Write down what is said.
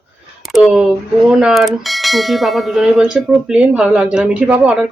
তো বোন আর মিঠির বাবা দুজনেই বলছে পুরো প্লেন ভালো লাগছে না। মিঠির বাবা অর্ডার।